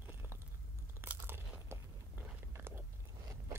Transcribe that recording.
(no speech)